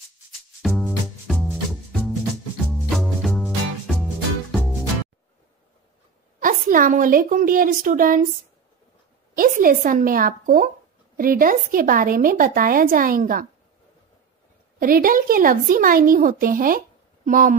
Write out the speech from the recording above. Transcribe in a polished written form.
अस्सलाम वालेकुम dear students, इस लेसन में आपको रिडल्स के बारे में बताया जाएगा। रिडल के लफ्जी मायने होते हैं।